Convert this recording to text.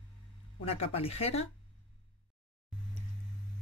Una capa ligera.